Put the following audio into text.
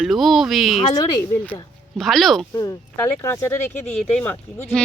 ভালো বেশ। ভালো রে বেলটা। ভালো। তাহলে কাঁচাটা রেখে দিই, এটাই মাখি, বুঝলি?